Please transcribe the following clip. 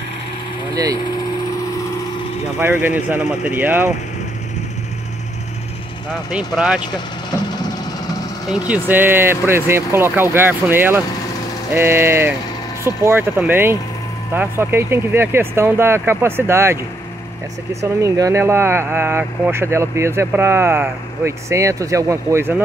Olha aí. Já vai organizando o material. Tá bem prática. Quem quiser, por exemplo, colocar o garfo nela, suporta também, tá? Só que aí tem que ver a questão da capacidade. Essa aqui, se eu não me engano, a concha dela, o peso é para 800 e alguma coisa.